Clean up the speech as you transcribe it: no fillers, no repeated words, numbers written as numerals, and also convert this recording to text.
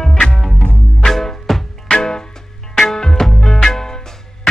(no speech)